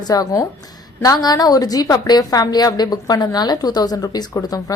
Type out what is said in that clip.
ஆகும். நாங்கள் ஆனால் ஒரு ஜீப் அப்படியே ஃபேமிலியாக அப்படியே புக் பண்ணதுனால 2000 ருபீஸ் கொடுத்தோம்.